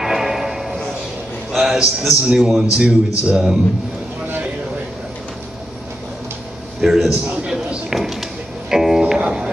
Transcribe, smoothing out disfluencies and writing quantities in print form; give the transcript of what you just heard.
This is a new one too. It's there it is.